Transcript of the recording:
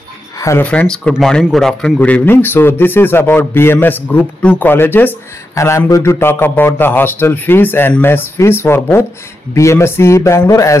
Hello friends, good morning, good afternoon, good evening. So this is about BMS Group 2 colleges, and I'm going to talk about the hostel fees and mess fees for both BMSCE Bangalore as